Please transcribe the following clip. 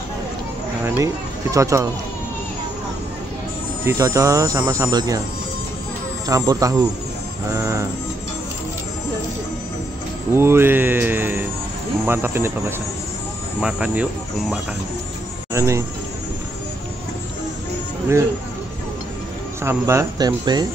Nah, ini dicocol. Dicocol sama sambalnya. Campur tahu. Nah. Wih, mantap ini pemirsa. Makan yuk, makan. Ini sambal tempe.